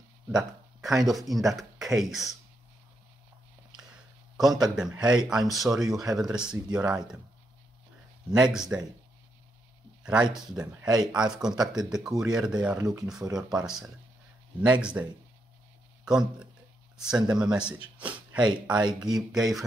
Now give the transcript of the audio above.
that kind of in that case. Contact them. Hey, I'm sorry you haven't received your item. Next day, write to them. Hey, I've contacted the courier. They are looking for your parcel. Next day, send them a message. Hey, I gave